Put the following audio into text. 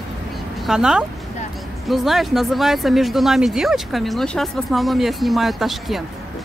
Канал? Да. Ну, знаешь, называется «Между нами девочками», но сейчас в основном я снимаю Ташкент.